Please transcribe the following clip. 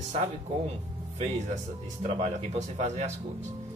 Sabe como fez esse trabalho aqui para você fazer as cores.